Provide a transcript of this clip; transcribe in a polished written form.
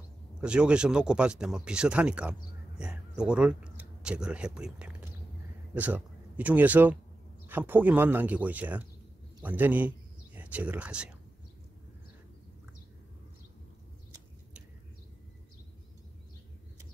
그래서 여기서 놓고 봤을 때 뭐 비슷하니까 요거를 제거를 해버리면 됩니다. 그래서 이 중에서 한 포기만 남기고 이제 완전히 제거를 하세요.